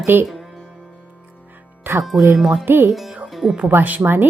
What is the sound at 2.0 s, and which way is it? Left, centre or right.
Speech, centre.